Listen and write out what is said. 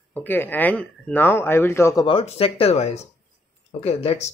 Okay, and now I will talk about sector wise. Okay, let's